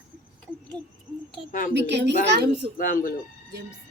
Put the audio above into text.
బికెట్. ఇంకా? బాంబులు.